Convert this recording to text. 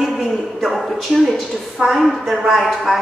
Giving the opportunity to find the right.